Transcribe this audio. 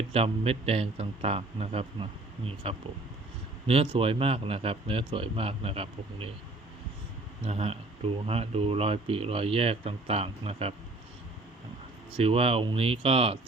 ดำเม็ดแดงต่างๆนะครับนะนี่ครับผม เนื้อสวยมากนะครับ เนื้อสวยมากนะครับองค์นี้ นะฮะดูฮะดูรอยปีรอยแยกต่างๆนะครับ ถือว่าองค์นี้ก็